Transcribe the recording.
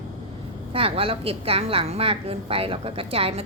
ถ้าหากว่าเราเก็บกลางหลังมากเกินไป เราก็กระจายมา